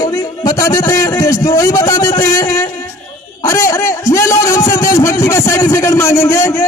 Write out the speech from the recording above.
बता देते हैं, देशद्रोही बता देते हैं। अरे ये लोग हमसे देशभक्ति का सर्टिफिकेट मांगेंगे।